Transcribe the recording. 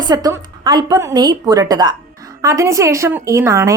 വശത്തും അല്പം നെയ്യ് പുരട്ടുക. അതിനുശേഷം ഈ നാണയം